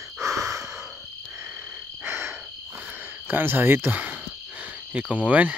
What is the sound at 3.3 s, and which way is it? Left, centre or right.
Speech, right.